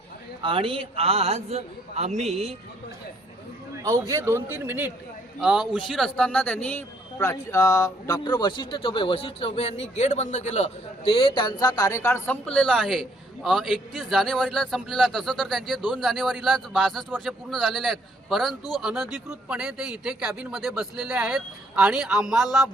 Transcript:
आणि आज आम्ही अवघे 2-3 मिनिट उशीर असताना त्यांनी डॉक्टर वशिष्ठ चौबे यांनी गेट बंद केलं. ते त्यांचा कार्यकाळ संपलेला आहे, 31 जानेवारीला संपलेला. तसं तर त्यांचे 2 जानेवारीलाच 62 वर्षे पूर्ण झालेले आहेत, परंतु अनधिकृतपणे ते इथे कॅबिनमध्ये बसलेले आहेत आणि आम्हाला.